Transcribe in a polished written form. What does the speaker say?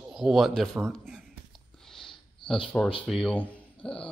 A whole lot different as far as feel.